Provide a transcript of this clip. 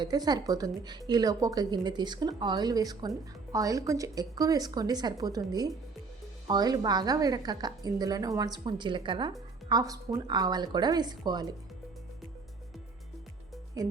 అయితే సరిపోతుంది. ఈలోపు ఒక గిన్నె తీసుకుని ఆయిల్ వేసుకొని, ఆయిల్ కొంచెం ఎక్కువ వేసుకోండి సరిపోతుంది. ఆయిల్ బాగా వేడెక్కాక ఇందులోనే 1 స్పూన్ జీలకర్ర, హాఫ్ స్పూన్ ఆవాలు కూడా వేసుకోవాలి.